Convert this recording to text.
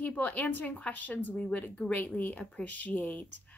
People answering questions we would greatly appreciate.